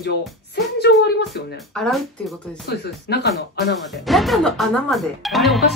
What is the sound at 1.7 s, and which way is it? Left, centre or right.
Speech, centre.